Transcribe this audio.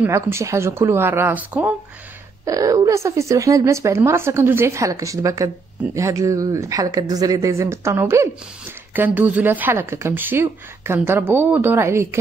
معكم شي حاجة كلوها راسكم ولا صافي سيروا. حنا البنات بعض المرات كندوزو بحال هكا، دابا هاد بحال هكا كدوزو لي دايزين بالطوموبيل، كندوزو لها بحال هكا، كنمشيو كنضربوا دور عليه.